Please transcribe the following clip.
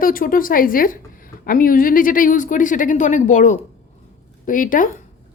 তো ছোটো সাইজের, আমি ইউজুয়ালি যেটা ইউজ করি সেটা কিন্তু অনেক বড়। তো এটা।